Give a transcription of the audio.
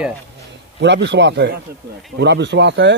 पूरा विश्वास है, पूरा विश्वास है।